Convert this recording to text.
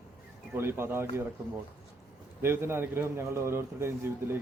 ഇപ്പോൾ ഈ പതാക ഇറക്കുമ്പോൾ ദൈവത്തിന്റെ അനുഗ്രഹം ഞങ്ങളുടെ ഓരോരുത്തരുടെയും ജീവിതത്തിലേക്ക്.